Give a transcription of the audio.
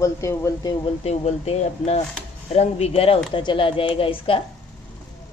उबलते उबलते उबलते उबलते अपना रंग भी गहरा होता चला जाएगा इसका।